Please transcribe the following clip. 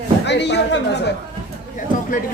अहिले यो ठाउँमा चक्लेट।